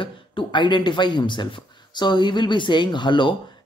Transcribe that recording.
to identify himself. So he will be saying hello.